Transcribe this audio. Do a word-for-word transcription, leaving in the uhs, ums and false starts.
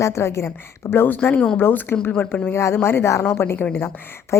கிளாத்தில் வைக்கிறேன். இப்போ ப்ளவுஸ்னால் நீங்கள் உங்கள் ப்ளவுஸ்க்கு இம்ப்ளிமெண்ட் பண்ணுவீங்க, அது மாதிரி தாராளமாக பண்ணிக்க வேண்டியதான். ஃபைவ்.